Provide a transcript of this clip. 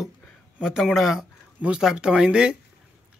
మొత్తం కూడా భూస్థాపితమైంది.